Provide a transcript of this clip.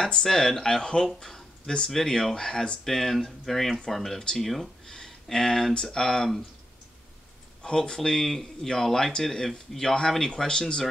That said, I hope this video has been very informative to you, and hopefully y'all liked it. If y'all have any questions or